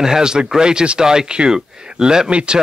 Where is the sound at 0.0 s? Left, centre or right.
Right.